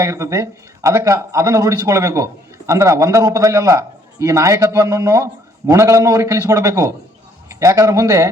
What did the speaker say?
ಆಗಿರ್ತೈತಿ. ಅದಕ್ಕೆ ಅದನ್ನು ರೂಢಿಸಿಕೊಳ್ಬೇಕು. ಅಂದ್ರೆ ಒಂದ ರೂಪದಲ್ಲಿ ಅಲ್ಲ, ಈ ನಾಯಕತ್ವವನ್ನು ಗುಣಗಳನ್ನು ಅವ್ರಿಗೆ ಕಲಿಸಿಕೊಡ್ಬೇಕು. ಯಾಕಂದ್ರೆ ಮುಂದೆ.